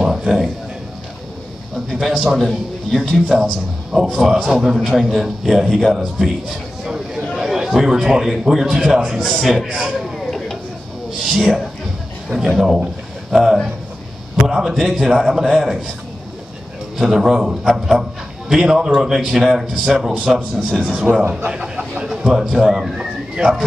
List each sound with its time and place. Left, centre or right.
0.0 s a sound: centre
1.9 s a man's voice: centre
11.1 s a man's voice: centre
17.0 s a man's voice: centre
21.1 s a man's voice: right
21.5 s a man's voice: right